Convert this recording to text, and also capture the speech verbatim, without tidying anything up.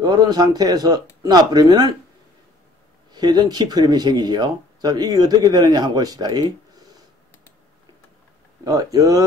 이런 상태에서 놔버리면은 회전 키프레임이 생기지요. 자, 이게 어떻게 되느냐 한번 봅시다. 어,